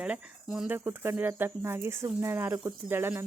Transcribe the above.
ಮುಂದೆ ಕೂತ್ಕೊಂಡಿರೋ ತಕ್ಕನಾಗಿ ಸುಮ್ಮನೆ ನಾರು ಕೂತಿದ್ದಾಳೆ. ನನ್ನ.